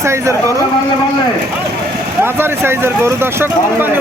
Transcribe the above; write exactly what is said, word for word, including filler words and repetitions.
সাইজের গরু, মাঝারি সাইজের গরু দর্শক, কুরবানি।